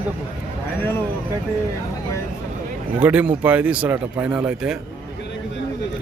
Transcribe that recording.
1.35 ఇస్తారట ఫైనల్ అయితే.